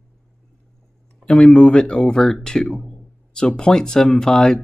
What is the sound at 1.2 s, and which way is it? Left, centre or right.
Speech, centre.